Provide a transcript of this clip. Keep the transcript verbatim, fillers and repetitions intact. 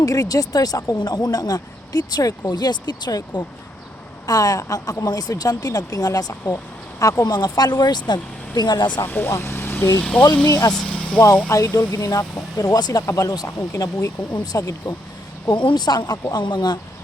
Gi-register sa akong hunahuna nga teacher ko, yes, teacher ko. Ah, ang ako mga estudyante nagtingala sa ako. Ako mga followers nagtingala sa ako. Ah. They call me as wow, idol gini nako. Pero wa sila kabalo sa akong kinabuhi kung unsa gid ko. Kung unsa ang ako ang mga.